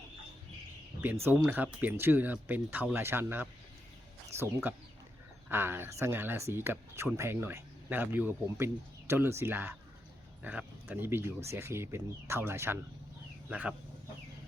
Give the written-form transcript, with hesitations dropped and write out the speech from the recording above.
เปลี่ยนซุ้มนะครับ เปลี่ยนชื่อนะครับเป็นเทาราชันนะครับ สมกับ สง่าราศีกับชนแพงหน่อยนะครับ อยู่กับผมเป็นเจ้าเลิศศิลา นะครับ ตอนนี้ไปอยู่กับเสียเคเป็นเทาราชัน นะครับ